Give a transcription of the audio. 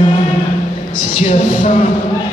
Si tu as faim.